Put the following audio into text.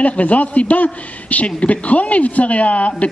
וזו הסיבה שבכל מבצרי.